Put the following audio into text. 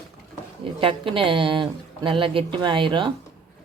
இது டக்குன்னு நல்லா கெட்டிமாக ஆயிரும்.